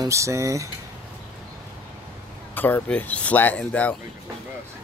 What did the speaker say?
I'm saying? Carpet flattened out.